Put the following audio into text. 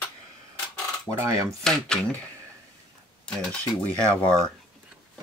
What I am thinking is, see, we have our